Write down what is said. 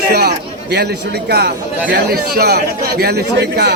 4200 টাকা, 4200, 4200 টাকা।